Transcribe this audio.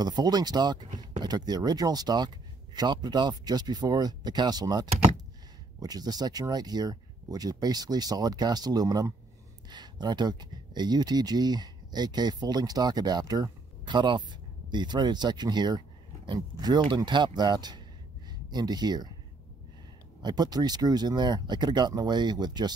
For the folding stock, I took the original stock, chopped it off just before the castle nut, which is this section right here, which is basically solid cast aluminum. Then I took a UTG AK folding stock adapter, cut off the threaded section here, and drilled and tapped that into here. I put 3 screws in there. I could have gotten away with just